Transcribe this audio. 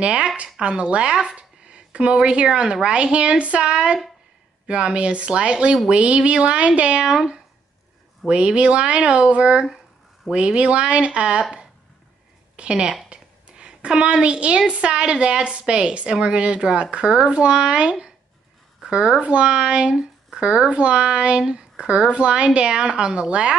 Connect on the left. Come over here on the right hand side. Draw me a slightly wavy line down, wavy line over, wavy line up, connect. Come on the inside of that space and we're going to draw a curved line, curved line, curved line, curved line down on the left.